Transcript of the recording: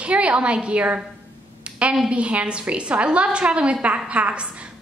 Carry all my gear and be hands-free. So I love traveling with backpacks.